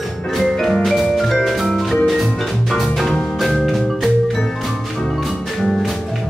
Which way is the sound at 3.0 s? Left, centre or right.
Centre.